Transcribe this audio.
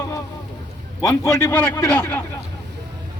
144 ಹಾಕ್ತೀರಾ?